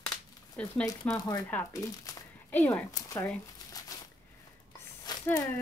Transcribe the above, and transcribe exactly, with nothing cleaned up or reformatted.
This makes my heart happy. Anyway, sorry. So.